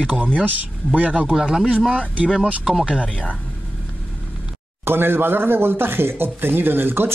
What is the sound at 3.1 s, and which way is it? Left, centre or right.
Speech, left.